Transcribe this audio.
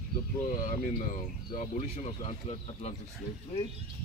The abolition of the Atlantic slave trade.